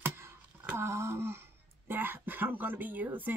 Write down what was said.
That I'm going to be using.